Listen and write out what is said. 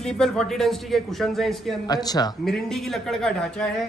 Sleepwell 40 density के cushion हैं इसके अंदर। अच्छा। मिरिंडी की लकड़ का ढांचा है।